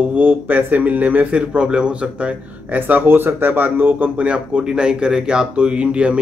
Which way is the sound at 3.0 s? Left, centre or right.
Right.